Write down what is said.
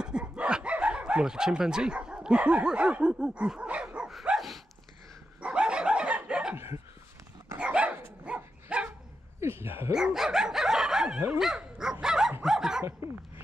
More like a chimpanzee. Hello. Hello.